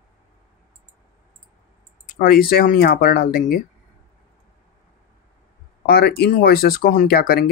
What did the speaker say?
और इसे हम यहाँ पर डाल देंगे। और इन वॉइसेस को हम क्या करेंगे,